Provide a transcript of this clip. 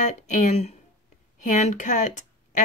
And hand cut.